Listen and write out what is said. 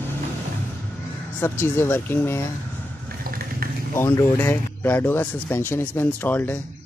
सब चीज़ें वर्किंग में है, ऑन रोड है। प्राडो का सस्पेंशन इसमें इंस्टॉल्ड है।